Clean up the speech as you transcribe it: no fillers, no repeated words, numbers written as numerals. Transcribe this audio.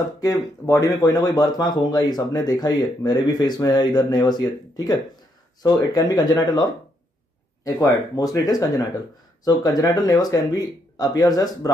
सबके बॉडी में कोई ना कोई बर्थ मार्क होगा ही, सबने देखा ही है, मेरे भी फेस में है इधर नेवस ये, ठीक है। So it can be congenital और acquired, mostly it is congenital. So congenital nevus can be appears as